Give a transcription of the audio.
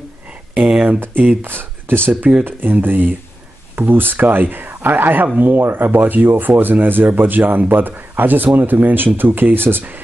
And it disappeared in the blue sky. I have more about UFOs in Azerbaijan, but I just wanted to mention two cases.